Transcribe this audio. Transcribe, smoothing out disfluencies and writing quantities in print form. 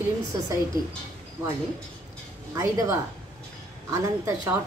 Film society వాళ్ళు 5వ అనంత short.